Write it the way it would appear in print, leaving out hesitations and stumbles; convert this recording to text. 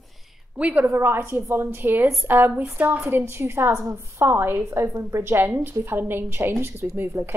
We've got a variety of volunteers. We started in 2005 over in Bridgend. We've had a name change because we've moved location.